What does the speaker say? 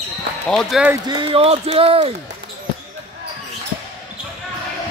All day, D, all day.